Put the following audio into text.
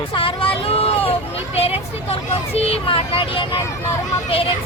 Sir వాళ్ళు మీ పేరెంట్స్ని తోలుకొచ్చి మాట్లాడి అని అంటున్నారు. మా పేరెంట్స్.